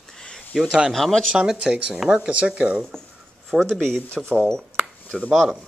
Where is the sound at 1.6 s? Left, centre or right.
Right.